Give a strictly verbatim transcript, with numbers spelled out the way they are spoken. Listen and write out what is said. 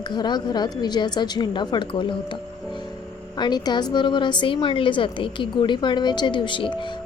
घराघरात विजयाचा झेंडा फडकवला होता. आणि त्याचबरोबर असेही मानले जाते की गुढीपाडव्याच्या दिवशी.